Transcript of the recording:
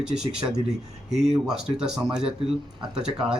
शिक्षा दिली. ही वास्तविकता समाजातील आत्ताच्या काळात.